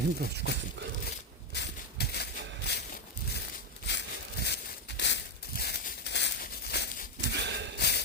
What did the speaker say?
힘들어 죽겠으니까.